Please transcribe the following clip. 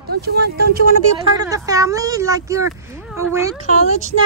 Don't you want to be a part of the family? Like you're away at college now?